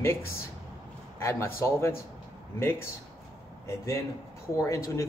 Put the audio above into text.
Mix, add my solvent, mix, and then pour into a new